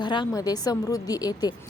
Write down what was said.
घरामध्ये समृद्धी येते.